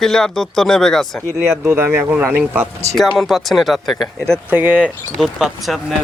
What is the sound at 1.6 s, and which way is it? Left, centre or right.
Speech, right.